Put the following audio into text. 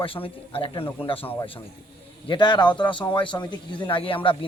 সমিতি আর একটা নকুন্ডা সমবায় সমিতি। যেটা রাউতলা সমবায় সমিতি কিছুদিন আগে আমরা।